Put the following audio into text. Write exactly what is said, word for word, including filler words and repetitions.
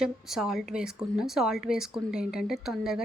Salt వేసుకుంటున్నాను. Salt వేసుకుంటే ఏంటంటే తొందరగా.